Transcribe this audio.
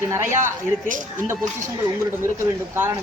நிறையா இருக்கு. இந்த பொக்கிஷங்கள் உங்களிடம் இருக்க வேண்டும். காரணம்.